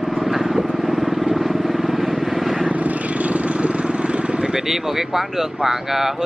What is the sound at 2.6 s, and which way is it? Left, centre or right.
Vehicle, right.